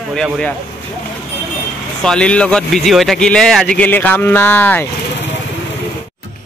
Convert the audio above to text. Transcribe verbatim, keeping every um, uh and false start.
বঢ়িয়া বঢ়িয়া। ছোৱালীৰ লগত বিজি হৈ থাকিলে আজিকালি কাম নাই।